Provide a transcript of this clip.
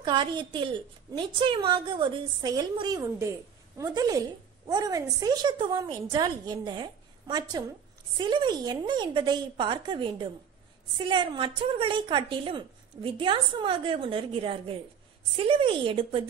காரியத்தில் நிச்சயமாக ஒரு செயல்முறை உண்டு. முதலில் ஒருவன் சீஷத்துவம் என்றால் என்ன மற்றும் சிலுவை என்ன என்பதை பார்க்க வேண்டும். சிலர் மற்றவர்களை காட்டிலும் வித்தியாசமாக உணர்கிறார்கள். சிலுவையை எடுப்பது.